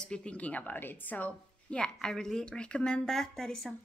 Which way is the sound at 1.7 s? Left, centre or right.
Centre.